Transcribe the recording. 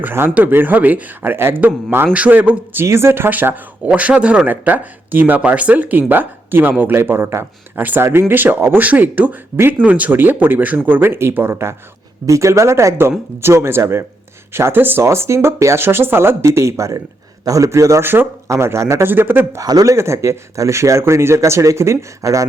ঘ্রাণ তো বের হবে, আর একদম মাংস এবং চিজে ঠাসা অসাধারণ একটা কিমা পার্সেল কিংবা কিমা মোগলাই পরোটা। আর সার্ভিং ডিশে অবশ্যই একটু বিট নুন ছড়িয়ে পরিবেশন করবেন এই পরোটা। বিকেলবেলাটা একদম জমে যাবে। সাথে সস কিংবা পেঁয়াজ শসা সালাদ দিতেই পারেন। তাহলে প্রিয় দর্শক, আমার রান্নাটা যদি আপনাদের ভালো লেগে থাকে তাহলে শেয়ার করে নিজের কাছে রেখে দিন। আর রান্না